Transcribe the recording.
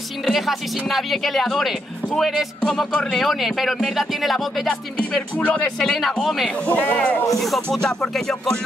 Sin rejas y sin nadie que le adore. Tú eres como Corleone, pero en verdad tiene la voz de Justin Bieber, culo de Selena Gómez. Yeah, hijo puta, porque yo con